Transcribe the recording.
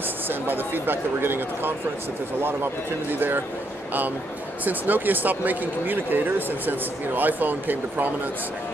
And by the feedback that we're getting at the conference, that there's a lot of opportunity there. Since Nokia stopped making communicators and since iPhone came to prominence,